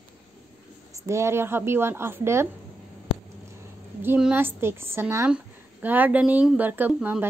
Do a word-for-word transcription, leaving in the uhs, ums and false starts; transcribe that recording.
Is there your hobby one of them? Gymnastics, senam, gardening, berkebun, membaca.